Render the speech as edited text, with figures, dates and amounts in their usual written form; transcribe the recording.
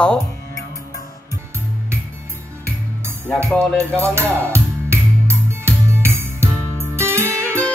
Nhạc to lên các bác nhá.